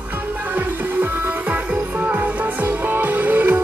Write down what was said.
隠そうとしている。